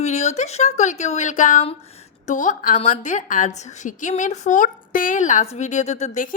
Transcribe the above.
ভিডিওতে সকলকে welcome. তো আমাদের আজ সিকিমের fourth day. Last ভিডিওতে তো দেখে